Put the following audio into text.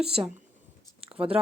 Квадрат.